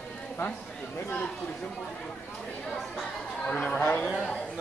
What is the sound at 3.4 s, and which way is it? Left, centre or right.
Speech, centre.